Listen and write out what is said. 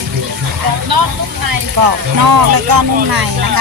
กรอบนอกนุ่มใน กรอบนอกแล้วก็นุ่มในนะคะ